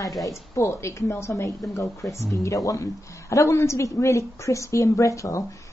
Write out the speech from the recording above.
But it can also make them go crispy. You don't want them. I don't want them to be really crispy and brittle.